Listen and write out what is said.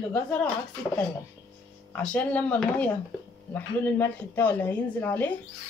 جزرة عكس التانية، عشان لما المية محلول الملح بتاعه اللي هينزل عليه.